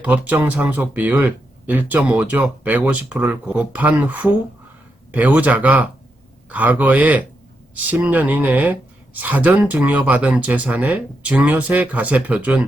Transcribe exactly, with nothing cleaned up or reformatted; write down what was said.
법정 상속 비율 일 점 오조 백오십 퍼센트를 곱한 후 배우자가 과거에 십 년 이내에 사전 증여받은 재산의 증여세 과세표준.